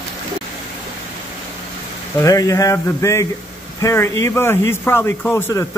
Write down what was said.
So there you have the big Paraiba. He's probably closer to